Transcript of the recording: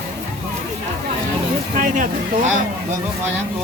ไข่เนี่ยทุกตัว เบิ่งลูกพอยัง